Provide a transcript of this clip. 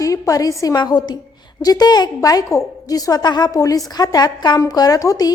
परिसीमा होती, जिथे एक बायको जी स्वतः पोलीस खात्यात काम करत होती.